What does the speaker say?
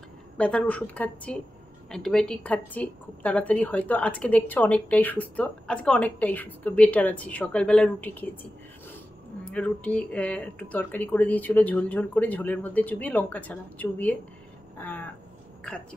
ব্যথার ওষুধ খাচ্ছি, অ্যান্টিবায়োটিক খাচ্ছি, খুব তাড়াতাড়ি হয়তো আজকে দেখছো অনেকটাই সুস্থ, আজকে অনেকটাই সুস্থ, বেটার আছি। সকালবেলা রুটি খেয়েছি, রুটি একটু তরকারি করে দিয়েছিল ঝোল ঝোল করে, ঝোলের মধ্যে চুবিয়ে, লঙ্কা ছাড়া চুবিয়ে খাচ্ছি।